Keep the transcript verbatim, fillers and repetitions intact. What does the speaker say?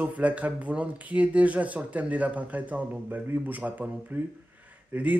Sauf la crêpe volante qui est déjà sur le thème des lapins crétins, donc bah, lui, il bougera pas non plus.